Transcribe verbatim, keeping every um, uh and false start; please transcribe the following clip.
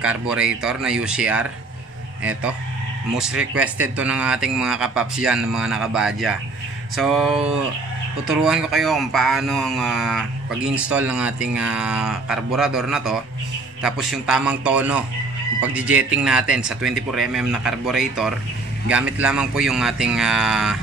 Carburetor na U C R. Eto, most requested to ng ating mga kapaps dyan, ng mga nakabadya. So, tuturuan ko kayo kung paano ang uh, pag-install ng ating uh, carburetor na to. Tapos yung tamang tono, yung pag-jetting natin sa twenty-four millimeter na carburetor. Gamit lamang po yung ating uh,